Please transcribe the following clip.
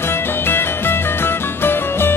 (no speech)